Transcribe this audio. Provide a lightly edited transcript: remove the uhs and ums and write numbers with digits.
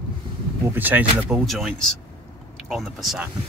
We'll be changing the ball joints on the Passat.